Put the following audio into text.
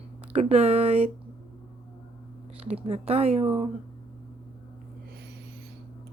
Good night. Sleep na tayo.